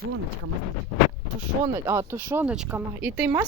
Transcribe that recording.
Тушоночка, масличка. Тушоночка. І ти.